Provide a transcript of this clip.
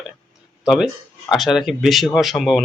তবে আশা রাখি বেশি হওয়ার সম্ভাবনা।